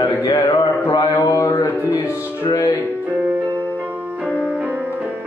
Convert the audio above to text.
Gotta get our priorities straight.